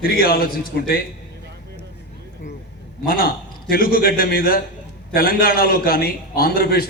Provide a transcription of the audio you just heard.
తిరిగి ఆలోచించుకుంటే మన తెలుగు గడ్డ మీద తెలంగాణలో కానీ ఆంధ్రప్రదేశ్.